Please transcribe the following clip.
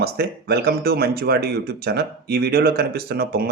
నమస్తే, welcome to మంచివాడు YouTube channel. ఈ వీడియోలో కనిపిస్తున్న.